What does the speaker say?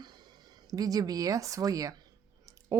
Відіб'є своє.